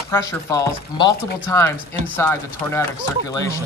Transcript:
Pressure falls multiple times inside the tornadic circulation.